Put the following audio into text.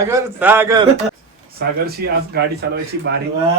सागर, सागर, सागरशी आज गाडी चालवायची बारी.